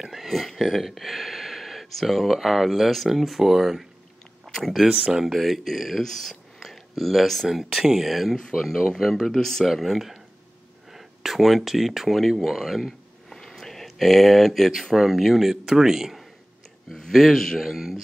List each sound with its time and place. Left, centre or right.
0.0 s a sound: centre
0.6 s speech: centre
4.5 s a sound: centre
5.0 s speech: centre
7.4 s speech: centre
9.7 s speech: centre
13.4 s a sound: centre
14.7 s speech: centre
17.1 s speech: centre